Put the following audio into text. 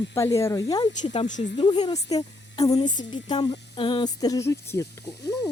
Пале Рояль чи там щось друге росте, а вони собі там стережуть фіртку. Ну,